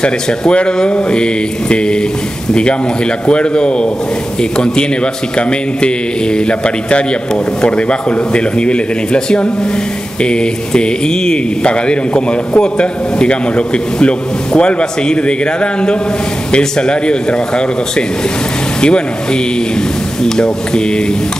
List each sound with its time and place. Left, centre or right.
0.0 s speech: centre
3.3 s speech: centre